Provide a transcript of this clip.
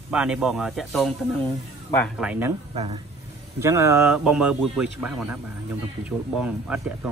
បាទនេះបងតាក់ទងទៅនឹងបាទកន្លែងហ្នឹងបាទអញ្ចឹងបងមើលមួយមួយច្បាស់បងណាបាទខ្ញុំនឹងបញ្ចូលបងលម្អិតតាក់ទង។